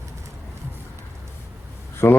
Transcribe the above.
Sono.